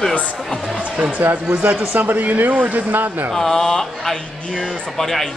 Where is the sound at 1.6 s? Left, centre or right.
Right.